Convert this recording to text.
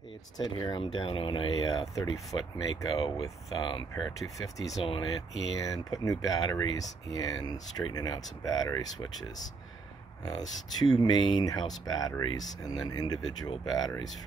Hey, it's Ted here. I'm down on a 30-foot Mako with pair of 250s on it and put new batteries and straightening out some battery switches. There's two main house batteries and then individual batteries.